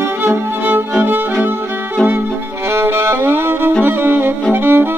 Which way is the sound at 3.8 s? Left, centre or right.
Right.